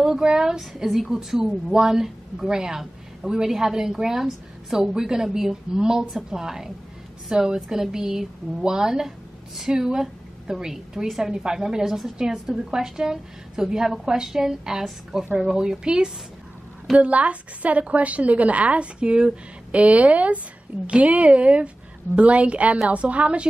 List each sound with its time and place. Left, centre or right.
0.0 s a woman's voice: centre